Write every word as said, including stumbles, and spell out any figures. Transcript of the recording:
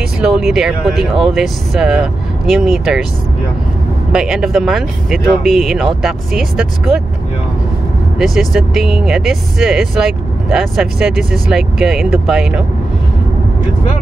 Slowly they are putting Yeah, yeah, yeah. all these uh, new meters. Yeah. By end of the month, it will Yeah. be in all taxis. That's good. Yeah. This is the thing. uh, This is like, as I've said, this is like uh, in Dubai, no? It's very.